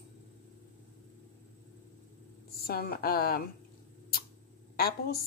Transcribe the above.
Some apples.